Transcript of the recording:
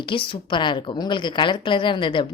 சூப்பராக இருக்கும். உங்களுக்கு கலர் கலராக இருந்தது.